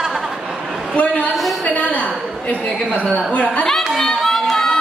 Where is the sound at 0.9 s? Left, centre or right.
Left.